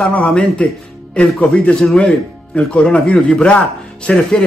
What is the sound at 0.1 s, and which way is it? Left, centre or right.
A man's voice, left.